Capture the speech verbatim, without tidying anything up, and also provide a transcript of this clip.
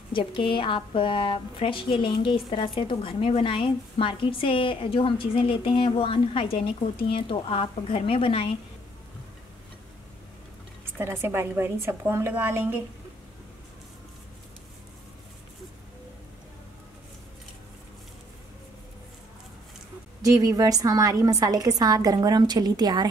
जबकि आप फ्रेश ये लेंगे इस तरह से तो घर में बनाएं। मार्केट से जो हम चीज़ें लेते हैं वो अनहाइजेनिक होती हैं, तो आप घर में बनाएं। इस तरह से बारी बारी सबको हम लगा लेंगे। जी वीवर्स, हमारी मसाले के साथ गरम गरम छली तैयार।